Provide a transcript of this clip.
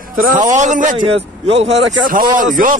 Savolimga yo'l harakat savol yo'q.